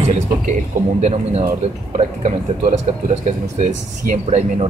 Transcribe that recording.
Es porque el común denominador de prácticamente todas las capturas que hacen ustedes siempre hay menores.